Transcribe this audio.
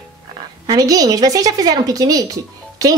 Amiguinhos, vocês já fizeram piquenique? Quem